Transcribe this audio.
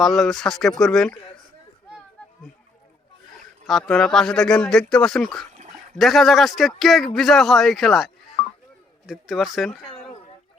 ভালো লাগলে সাবস্ক্রাইব করবেন। আপনারা পাশে থাকেন। দেখতে পাচ্ছেন, দেখা যাক আজকে কে বিজয় হয় এই খেলায়। দেখতে পাচ্ছেন।